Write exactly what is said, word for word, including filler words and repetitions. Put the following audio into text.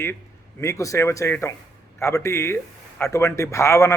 మీకు సేవ చేయటం. కాబట్టి అటువంటి భావన.